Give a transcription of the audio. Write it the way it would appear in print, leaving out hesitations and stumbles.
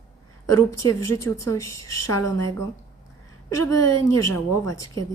Róbcie w życiu coś szalonego, żeby nie żałować kiedyś.